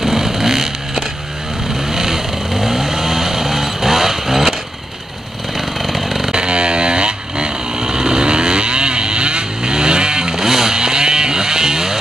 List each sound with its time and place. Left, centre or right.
0.0 s vehicle: centre
5.8 s chainsaw: centre
6.3 s vehicle: right
10.3 s music: centre
10.8 s vehicle: right